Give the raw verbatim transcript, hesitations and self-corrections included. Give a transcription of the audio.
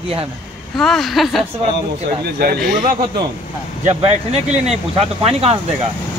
दिया हमें। हाँ। सबसे बड़ा दुख के बात। बुड़बक हो तुम, जब बैठने के लिए नहीं पूछा तो पानी कहाँ से देगा?